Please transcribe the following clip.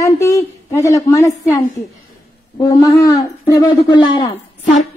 శాంతి, ప్రజలకు మనశ్శాంతి. ఓ మహా ప్రబోధకులారా,